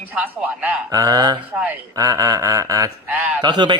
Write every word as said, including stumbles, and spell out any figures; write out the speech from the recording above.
ช้าสวรรค์น่ะ อ่า ไม่ใช่ อ่าอ่าอ่าอ่า อ่า ก็คือไป